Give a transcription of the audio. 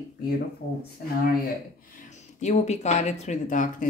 Beautiful scenario. You will be guided through the darkness.